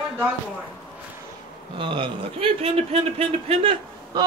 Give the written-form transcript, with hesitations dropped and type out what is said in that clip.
Dog one. Oh, I don't know. Come here, Panda, Panda, Panda, Panda.